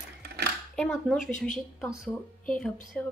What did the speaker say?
Et maintenant je vais changer de pinceau et hop, c'est.